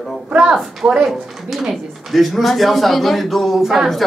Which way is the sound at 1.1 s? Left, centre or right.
Centre.